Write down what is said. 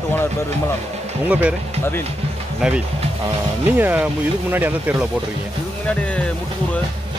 Owner பேர் விமலா. உங்கள் பேர்? நவீன். நவீன். நீங்கள் இதுக்கு முன்னாடி எந்த தெருவில் போட்டிருக்கீங்க? இதுக்கு முன்னாடி முட்டுக்கூர்.